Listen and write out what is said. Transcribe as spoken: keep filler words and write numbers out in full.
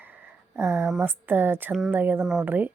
ಮಸ್ತ್ ಚಂದ ಆಗ್ಯದ ನೋಡ್ರಿ.